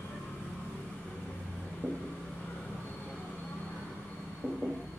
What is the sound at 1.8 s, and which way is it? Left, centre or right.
Vehicle, left.